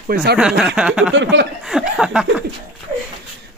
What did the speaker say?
போய் சாப்பிட்டு.